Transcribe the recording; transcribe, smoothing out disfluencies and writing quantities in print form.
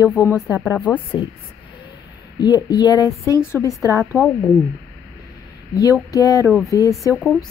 Eu vou mostrar para vocês. E ela é sem substrato algum. E eu quero ver se eu consigo.